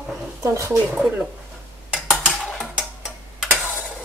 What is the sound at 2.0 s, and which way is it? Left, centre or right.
Mechanisms, centre.